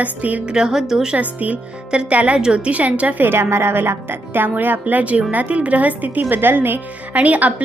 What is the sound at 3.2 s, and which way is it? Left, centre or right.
A woman's voice, right.